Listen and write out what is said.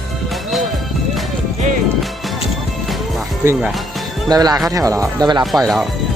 มาวิ่งไปได้เวลาเข้าแถวแล้ว ได้เวลาปล่อยแล้ว